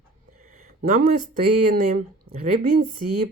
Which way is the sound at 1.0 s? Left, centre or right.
Right.